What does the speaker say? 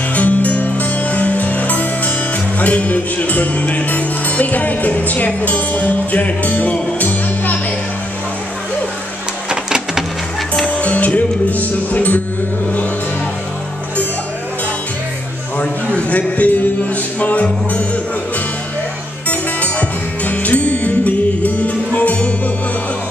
I didn't know she was putting it in. We gotta get a chair for this one. Jackie, come on. I'm coming. Tell me something, girl. Are you happy in this modern world? Do you need more?